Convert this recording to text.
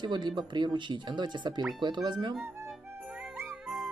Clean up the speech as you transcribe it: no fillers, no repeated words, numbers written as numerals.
Его, либо приручить. А ну, давайте сопилку эту возьмем.